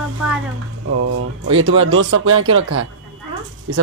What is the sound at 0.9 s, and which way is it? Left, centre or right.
Speech, right.